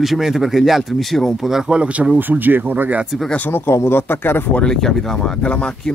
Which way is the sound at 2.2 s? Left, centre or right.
Right.